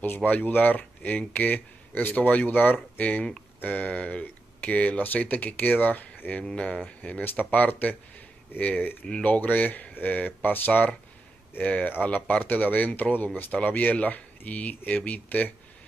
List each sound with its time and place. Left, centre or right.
0.0 s speech: left
3.0 s speech: left
6.4 s speech: left
7.0 s speech: left